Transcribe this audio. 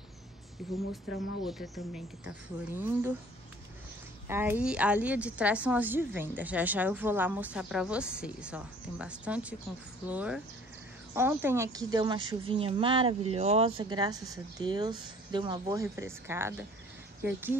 Eu vou mostrar uma outra também que tá florindo. Aí, ali de trás são as de venda. Já já eu vou lá mostrar pra vocês, ó. Tem bastante com flor. Ontem aqui deu uma chuvinha maravilhosa, graças a Deus. Deu uma boa refrescada. E aqui,